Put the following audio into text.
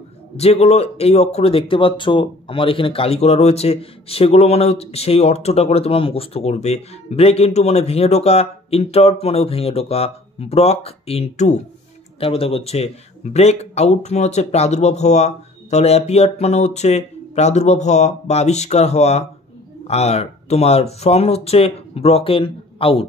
যেগুলো এই অক্ষরে দেখতে পাচ্ছ, আমার এখানে কালি করা রয়েছে, সেগুলো মানে সেই অর্থটা করে তোমরা মুখস্থ করবে। ব্রেক ইন্টু মানে ভেঙে ঢোকা, ইন্টার্ট মানেও ভেঙে ঢোকা, ব্রক ইন্টু। তারপর দেখো হচ্ছে ব্রেক আউট মানে হচ্ছে প্রাদুর্ভাব হওয়া, তাহলে অ্যাপিয়ার্ড মানে হচ্ছে প্রাদুর্ভাব হওয়া বা আবিষ্কার হওয়া, আর তোমার ফর্ম হচ্ছে ব্রকেন আউট।